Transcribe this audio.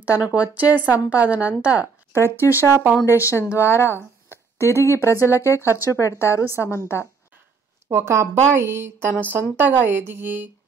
తనకు వచ్చే సంపాదనంతా ప్రత్యూష ఫౌండేషన్ ద్వారా తిరిగి ప్రజలకే ఖర్చు పెడతారు సమంత. ఒక అబ్బాయి తన సొంతగా ఎదిగి.